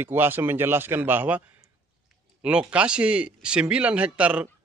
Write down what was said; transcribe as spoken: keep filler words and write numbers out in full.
Kuasa menjelaskan bahwa lokasi sembilan hektar.